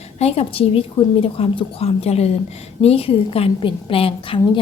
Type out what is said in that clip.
ให้กับชีวิตคุณมีแต่ความสุขความเจริญ นี่คือการเปลี่ยนแปลงครั้งใหญ่